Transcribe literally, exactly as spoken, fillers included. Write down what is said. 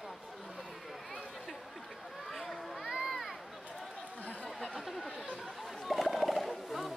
頭かけて。